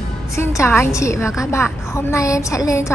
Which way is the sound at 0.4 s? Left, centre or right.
Centre.